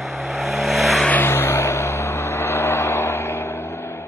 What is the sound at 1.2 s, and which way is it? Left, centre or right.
Vehicle, left.